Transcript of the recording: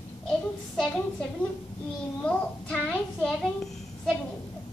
And 7 7 remote times 7 7.